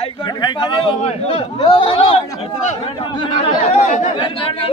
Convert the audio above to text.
मिठाई खवाओ।